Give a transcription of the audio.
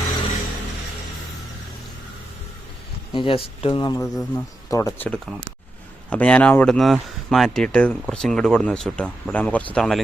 ഇനി ജസ്റ്റ് ഒന്ന് നമ്മളിതൊന്ന് തുടച്ചെടുക്കണം. അപ്പോൾ ഞാൻ അവിടുന്ന് മാറ്റിയിട്ട് കുറച്ച് ഇങ്ങോട്ട് കൊടുന്ന് വെച്ചു കേട്ടോ. ഇവിടെ ആകുമ്പോൾ കുറച്ച് തണലും.